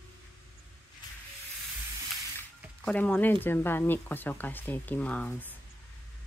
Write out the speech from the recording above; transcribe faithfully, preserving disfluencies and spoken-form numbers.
これもね、順番にご紹介していきます。